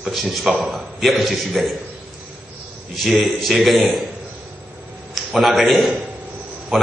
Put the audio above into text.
Parce que je ne suis pas content, bien que je suis gagné. J'ai gagné. On a gagné. On